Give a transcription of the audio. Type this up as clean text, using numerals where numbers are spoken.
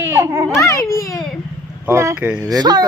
ওকে, ready.